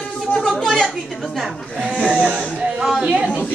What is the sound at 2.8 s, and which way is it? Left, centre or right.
Speech, centre.